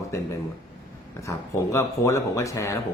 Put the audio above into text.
เต็มไปหมด นะครับผมก็โพสต์แล้วผมก็แชร์แล้วผม